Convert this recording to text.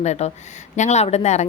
കേട്ടോ. ഞങ്ങൾ അവിടെ നിന്ന് ഇറങ്ങി.